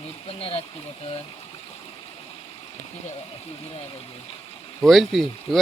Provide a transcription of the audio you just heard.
नीट पण नाही राहत ती बॉटल. अशी अशी उभी राहायला पाहिजे. होईल ती.